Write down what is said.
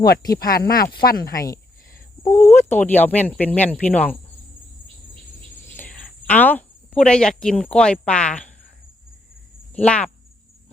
งวดที่ผ่านมาฟันให้ ปู๊ตัวเดียวแม่นเป็นแม่นพี่น้อง เอาผู้ใดอยากกินก้อยปลา ลาบ